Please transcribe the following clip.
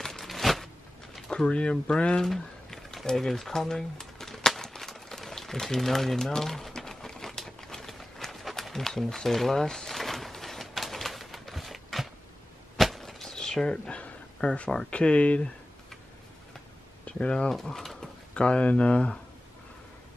Korean brand. Egg is coming. If you know, you know. I'm just gonna say less. Shirt, Earth Arcade. Check it out. Got in a